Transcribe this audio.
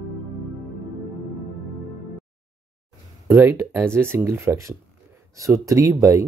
Write as a single fraction. So 3 by